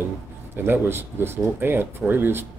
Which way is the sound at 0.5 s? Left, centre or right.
Right.